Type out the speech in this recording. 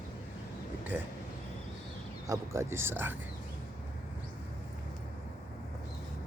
밑에 하부까지 싹.